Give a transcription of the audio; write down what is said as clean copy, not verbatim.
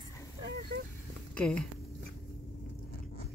Okay.